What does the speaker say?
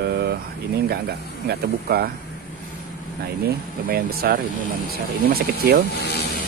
Ini nggak terbuka. Nah, ini lumayan besar, ini lumayan besar. Ini masih kecil.